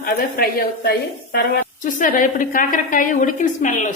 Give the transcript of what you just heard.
అవే fry అవుతాయి. తర్వాత చూసారా, ఇప్పుడు కాకరకాయ ఉడికిన స్మెల్.